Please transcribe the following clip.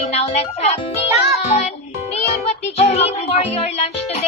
Now let's have Neon. Neon, what did you eat for your lunch today?